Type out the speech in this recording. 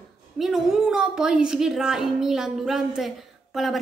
Meno 1, poi si vedrà il Milan durante poi la partita.